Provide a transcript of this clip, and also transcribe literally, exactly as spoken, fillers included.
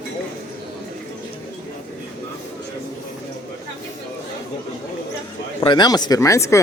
Пройдемось Вірменською.